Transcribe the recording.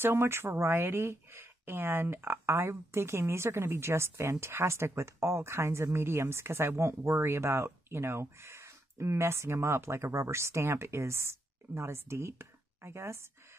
So much variety, and I'm thinking these are going to be just fantastic with all kinds of mediums because I won't worry about, you know, messing them up like a rubber stamp is not as deep, I guess.